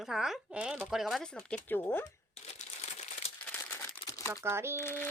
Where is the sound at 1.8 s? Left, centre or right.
Left.